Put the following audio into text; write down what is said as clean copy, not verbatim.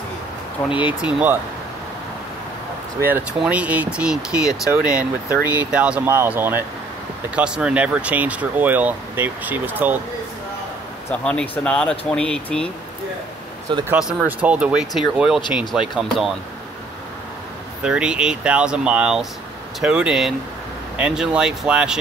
2018 what? So we had a 2018 Kia towed in with 38,000 miles on it. The customer never changed her oil. She was told it's a Hyundai Sonata 2018. Yeah. So the customer is told to wait till your oil change light comes on. 38,000 miles, towed in, engine light flashing.